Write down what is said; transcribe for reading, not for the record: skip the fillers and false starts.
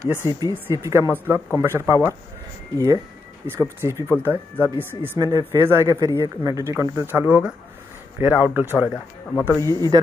ये सीपी का मतलब कंप्रेसर पावर, ये इसको सीपी बोलता है। जब इसमें फेज आएगा फिर ये मैग्नेटिक कंट्रोल चालू होगा, फिर आउटडोर छोड़ेगा। मतलब ये इधर।